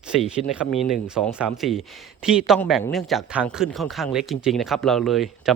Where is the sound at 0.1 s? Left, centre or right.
Centre.